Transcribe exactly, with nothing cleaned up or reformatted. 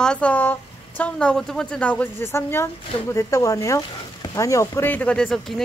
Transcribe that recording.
나와서 처음 나오고 두 번째 나오고 이제 삼 년 정도 됐다고 하네요. 많이 업그레이드가 돼서 기능.